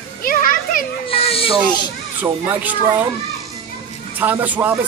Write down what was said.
You have to So Mike Strom, Thomas Robinson.